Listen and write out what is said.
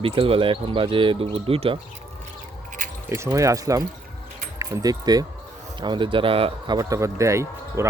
বিকেলবেলা, এখন বাজে দুপুর 2টা। এই সময় আসলাম দেখতে আমাদের যারা খাবার টাবার দেয় ওরা।